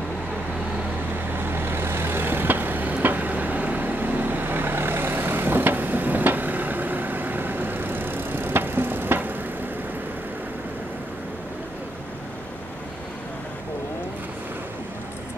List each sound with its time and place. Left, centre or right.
1.3 s vehicle: right